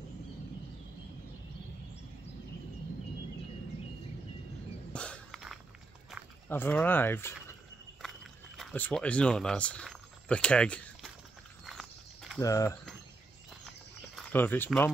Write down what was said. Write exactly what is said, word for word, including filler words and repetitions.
I've arrived at what is known as the Keg. Uh, don't know if it's mum.